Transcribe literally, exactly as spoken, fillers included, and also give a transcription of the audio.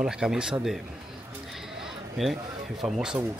Las camisas de, miren, el famoso.